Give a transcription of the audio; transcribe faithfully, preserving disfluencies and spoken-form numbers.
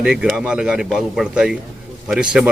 గ్రామాలు కానీ బాగుపడతాయి, పరిశ్రమ.